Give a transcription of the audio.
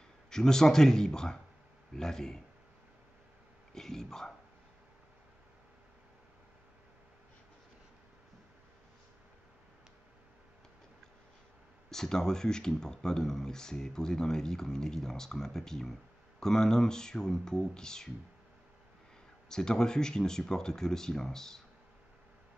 Je me sentais libre, lavé et libre. C'est un refuge qui ne porte pas de nom, il s'est posé dans ma vie comme une évidence, comme un papillon, comme un homme sur une peau qui sue. C'est un refuge qui ne supporte que le silence.